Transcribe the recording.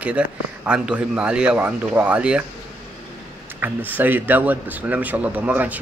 كده، عنده همة عالية وعنده روح عالية. عم السيد دوت بسم الله ما شاء الله بمرن.